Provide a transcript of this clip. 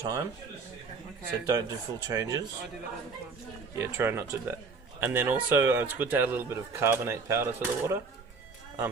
Time. Okay. So don't do full changes. I do that all the time. Yeah, try not to do that. And then also, it's good to add a little bit of carbonate powder to the water.